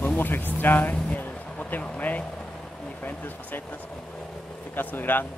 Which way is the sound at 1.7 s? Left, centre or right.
Left.